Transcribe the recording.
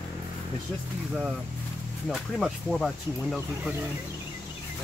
It's just these, you know, pretty much 4x2 windows we put in.